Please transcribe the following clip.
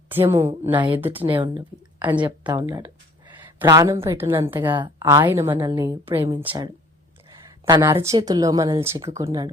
నిత్యము నా ఎదుటనే ఉన్నవి అని చెప్తా ఉన్నాడు. ప్రాణం పెట్టినంతగా ఆయన మనల్ని ప్రేమించాడు. తన అరచేతుల్లో మనల్ని చిక్కుకున్నాడు.